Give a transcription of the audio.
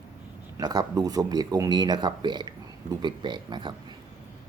นะครับ ดูสมเด็จองค์นี้นะครับ แปลกดูแปลกๆนะครับ